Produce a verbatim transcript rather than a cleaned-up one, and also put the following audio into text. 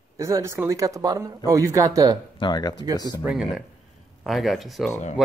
Isn't that just gonna leak out the bottom there? Oh, you've got the... No, I got the you got the spring in there. I got you. So, so.